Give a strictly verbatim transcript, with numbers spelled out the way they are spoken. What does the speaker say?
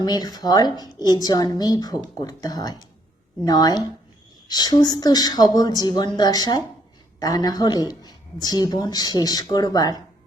ফল এ জন্মেই ভোগ করতে হয়, নয় সুস্থ সবল জীবন দশায়, তা না হলে জীবন শেষ করবার।